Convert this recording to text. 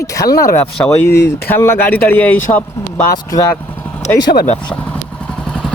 খেলনার ব্যবসা, ওই খেলনা গাড়ি টাড়ি এইসব, বাস ট্রাক এইসবের ব্যবসা।